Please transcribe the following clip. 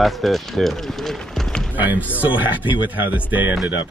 Last fish too. I am so happy with how this day ended up.